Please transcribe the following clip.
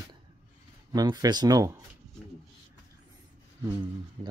ເມືອງເຟຣສໂນ.